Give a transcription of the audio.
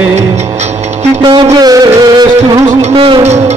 তবে সুস্থ।